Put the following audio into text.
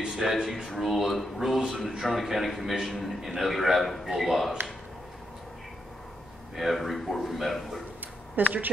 Statutes, rules of Natrona County Commission, and other applicable laws. May I have a report from Madam Clerk? Mr.